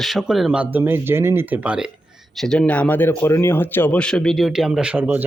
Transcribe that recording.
সকলের মাধ্যমে জেনে নিতে পারে। সেজন্য আমাদের করণীয় হচ্ছে অবশ্যই ভিডিওটি আমরা।